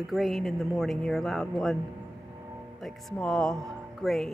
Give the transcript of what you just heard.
Grain in the morning, you're allowed one like small grain.